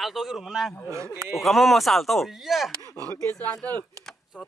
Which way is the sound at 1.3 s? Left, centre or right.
Centre.